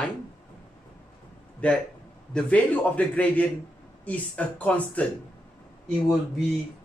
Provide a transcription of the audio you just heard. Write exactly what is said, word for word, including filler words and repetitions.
That the value of the gradient is a constant. It will be.